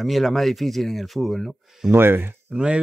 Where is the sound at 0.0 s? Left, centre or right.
Centre.